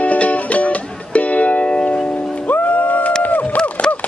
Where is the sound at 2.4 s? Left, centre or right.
Left.